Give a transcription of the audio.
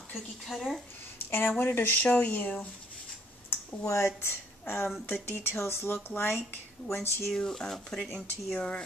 Cookie cutter, and I wanted to show you what the details look like once you put it into your